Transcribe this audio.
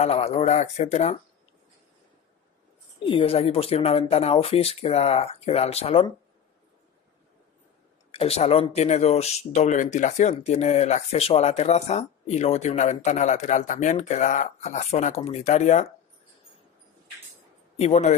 Lavadora, etcétera. Y desde aquí pues tiene una ventana office que da al salón. El salón tiene doble ventilación, tiene el acceso a la terraza y luego tiene una ventana lateral también que da a la zona comunitaria. Y bueno,